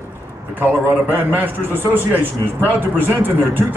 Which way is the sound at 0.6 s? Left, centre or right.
Right.